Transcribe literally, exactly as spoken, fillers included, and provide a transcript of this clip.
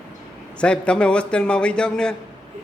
સાહેબ, તમે હોસ્ટેલમાં વહી જાવ ને.